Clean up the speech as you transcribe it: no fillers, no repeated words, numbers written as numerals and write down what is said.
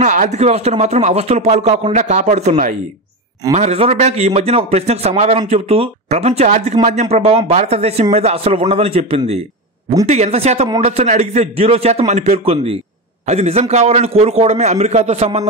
ఆర్థిక వ్యవస్థను మాత్రం అవస్థలు పాలు కాకుండా కాపాడుతున్నాయి. మన రిజర్వ్ బ్యాంక్ ఈ మధ్యన ఒక ప్రశ్నకు సమాధానం చెబుతూ ప్రపంచ ఆర్థిక మాంద్యం ప్రభావం భారతదేశం మీద అసలు ఉండదని చెప్పింది. ఉంటే ఎంత శాతం ఉండొచ్చని అడిగితే 0% అని పేర్కొంది. అది నిజం కావాలని కోరుకోవడమే అమెరికాతో సంబంధం.